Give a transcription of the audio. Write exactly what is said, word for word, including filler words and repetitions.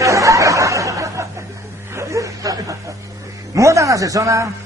Młoda narzeczona.